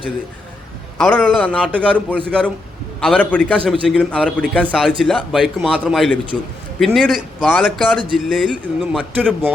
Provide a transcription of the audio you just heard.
അവിടെയുള്ള നാട്ടുകാരും പോലീസുകാരും അവരെ പിടിക്കാൻ ശ്രമിച്ചെങ്കിലും അവരെ പിടിക്കാൻ സാധിച്ചില്ല. ബൈക്ക് മാത്രമായി ലഭിച്ചു. പിന്നീട് പാലക്കാട് ജില്ലയിൽ നിന്നും മറ്റൊരു